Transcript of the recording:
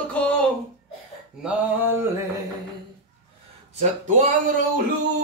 Khawm nan le chatuan rohlu.